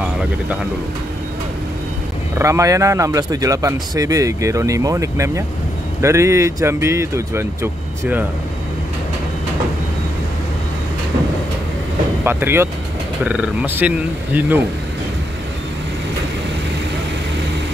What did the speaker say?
Lagi ditahan dulu. Ramayana 1678 CB Geronimo nickname-nya, dari Jambi tujuan Jogja. Patriot bermesin Hino.